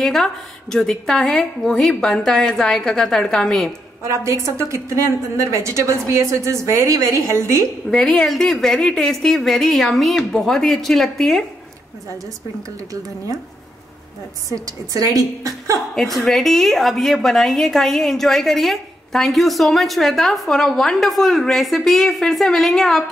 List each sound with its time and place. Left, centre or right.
0.0 s a woman's voice: centre
4.0 s a woman's voice: right
7.9 s a woman's voice: centre
14.5 s a woman's voice: right
15.9 s a woman's voice: centre